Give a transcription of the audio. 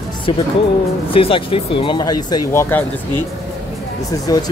Super cool. See, it's like street food. Remember how you say you walk out and just eat? This is what you